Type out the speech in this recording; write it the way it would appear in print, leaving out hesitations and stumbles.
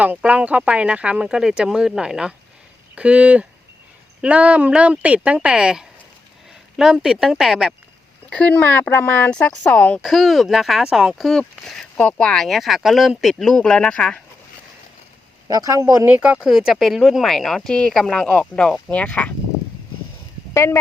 ส่องกล้องเข้าไปนะคะ มันก็เลยจะมืดหน่อยเนาะ คือ เริ่มติดตั้งแต่แบบ ขึ้นมาประมาณสัก2คืบนะคะ2คืบกว่าๆอย่างเงี้ยค่ะ ก็เริ่มติดลูกแล้วนะคะ แล้วข้างบนนี่ก็คือจะเป็นรุ่นใหม่เนาะที่กำลังออกดอกเนี้ยค่ะ เป็นแบบ